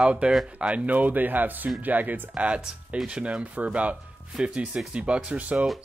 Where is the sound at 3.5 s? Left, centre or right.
Right.